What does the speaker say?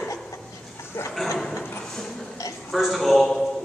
First of all,